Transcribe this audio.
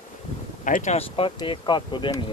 Aici în spate e catul de miere.